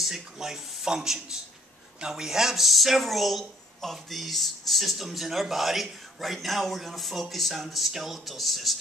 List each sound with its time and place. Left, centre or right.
0.0 s speech: centre